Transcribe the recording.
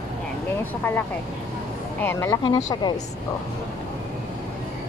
Ayan, ganyan siya kalaki. Ayan, malaki na siya guys. Oh.